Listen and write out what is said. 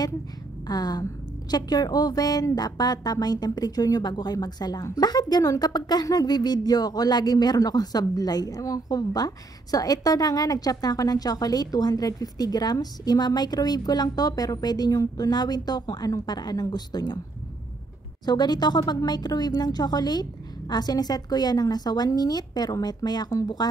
Check your oven. Dapat tama yung temperature nyo bago kayo magsalang. Bakit ganun? Kapag ka nagvi-video ako, laging meron akong sablay. Ewan ko ba? So, ito na nga, nag-chop na ako ng chocolate, 250 grams. Ima-microwave ko lang to, pero pwede nyong tunawin to kung anong paraan ang gusto nyo. So, ganito ako mag-microwave ng chocolate. Sineset ko yan ng nasa 1 minute, pero mayat maya akong bukas.